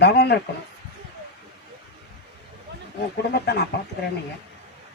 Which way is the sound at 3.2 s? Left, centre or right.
Left.